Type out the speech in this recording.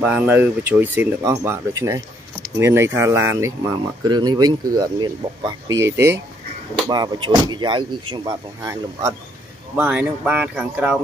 បាទនៅបញ្ជ្រុយស៊ីនទាំងអស់បាទដូច្នេះមានន័យថាឡាននេះបាទមួយគ្រឿងនេះវិញគឺអត់មានបុកប៉ះពីអីទេបាទបញ្ជ្រុយកយ៉ៅគឺខ្ញុំបាទបង្ហាញលម្អិតបាទហើយនឹងបាទខាងក្រោម។